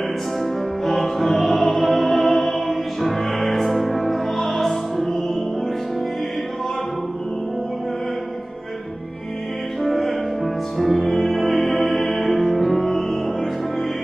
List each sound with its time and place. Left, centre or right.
0.4 s music: centre
9.8 s music: centre